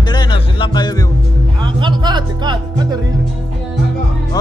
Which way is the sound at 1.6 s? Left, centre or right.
Centre.